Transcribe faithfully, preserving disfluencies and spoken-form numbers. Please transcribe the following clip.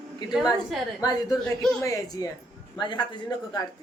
किती माझी लय हुशार आहे. माझी दुर्गा किती मयाची आहे, माझ्या हाताची नख काढते.